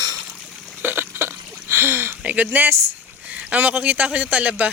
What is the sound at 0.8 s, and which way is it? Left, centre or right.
Burping, right.